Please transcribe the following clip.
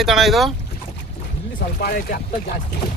ಐತಣ್ಣ ಇದು? ಇಲ್ಲಿ ಸ್ವಲ್ಪ ಐತೆ, ಹತ್ತ ಜಾಸ್ತಿ.